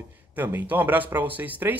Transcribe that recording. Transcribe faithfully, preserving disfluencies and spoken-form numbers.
também. Então um abraço para vocês três.